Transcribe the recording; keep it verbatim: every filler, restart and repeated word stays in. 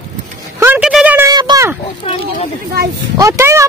हुण कित्थे जाना है आपा? उत्थे ही।